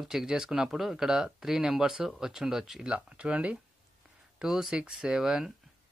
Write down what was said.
Check చేసుకున్నప్పుడు ఇక్కడ 3 numbers వచ్చి ఉండొచ్చు. ఇలా చూడండి, 2 6 7.